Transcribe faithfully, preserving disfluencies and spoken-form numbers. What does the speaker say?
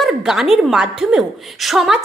গানের মাধ্যমেও সমাজ।